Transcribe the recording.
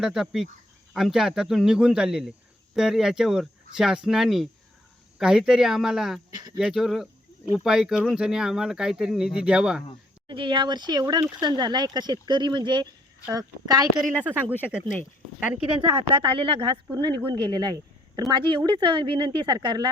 पीक आमच्या हातातून निघून चाललेले, तर याच्यावर शासनाने काहीतरी आम्हाला याच्यावर उपाय करून सनी आम्हाला काहीतरी निधी द्यावा. म्हणजे यावर्षी एवढं नुकसान झालं आहे का शेतकरी म्हणजे काय करील असं सांगू शकत नाही, कारण की त्यांचा हातात आलेला घास पूर्ण निघून गेलेला आहे. तर माझी एवढीच विनंती आहे सरकारला.